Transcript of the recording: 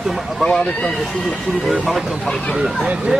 বাবা আরেকটা শুরু করে মালিকগঞ্জ।